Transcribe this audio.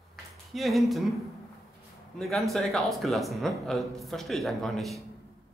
Hier hinten eine ganze Ecke ausgelassen, ne? Also, verstehe ich einfach nicht.